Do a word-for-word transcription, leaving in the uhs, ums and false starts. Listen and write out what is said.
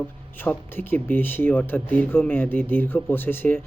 সব থেকে বেশি অর্থাৎ দীর্ঘমেয়াদী দীর্ঘ প্রসেসে।